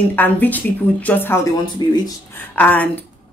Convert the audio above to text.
And reach people just how they want to be reached, and